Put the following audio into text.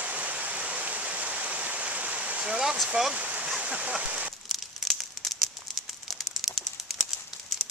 So that was fun.